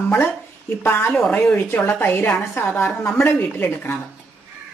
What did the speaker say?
നമ്മൾ ഈ പാൽ ഉറയൊഴിച്ചുള്ള തൈരാണ് സാധാരണ നമ്മുടെ വീട്ടിലെടുക്കണത്.